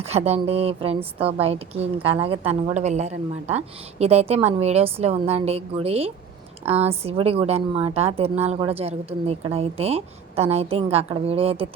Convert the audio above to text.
కదండి ఫ్రెండ్స్తో బయటికి, ఇంకా అలాగే తను కూడా వెళ్ళారనమాట. ఇదైతే మన వీడియోస్లో ఉందండి గుడి, శివుడి గుడి అనమాట. తిరునాళ్ళు కూడా జరుగుతుంది ఇక్కడ అయితే. తనైతే ఇంకా అక్కడ వీడియో అయితే.